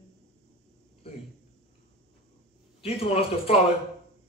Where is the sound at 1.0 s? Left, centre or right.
Left.